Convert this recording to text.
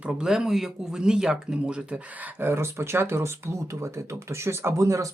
Проблемою, яку ви ніяк не можете розпочати розплутувати, тобто щось або не.